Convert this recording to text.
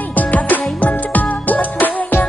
ខាងស្រីមិនច្បាស់ឲ្យធ្វើយ៉ាង។